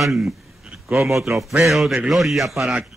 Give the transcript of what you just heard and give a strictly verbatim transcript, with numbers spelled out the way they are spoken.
Como trofeo de gloria para